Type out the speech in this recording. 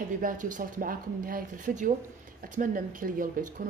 حبيباتي وصلت معاكم لنهاية الفيديو، أتمنى من كل قلبي تكونوا.